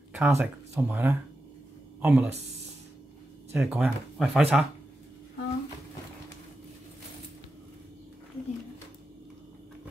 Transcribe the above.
卡食同埋咧 omelette，即係果仁。喂，快啲炒！好。呢邊。